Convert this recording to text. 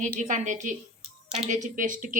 ही जी कांद्याची पेस्ट.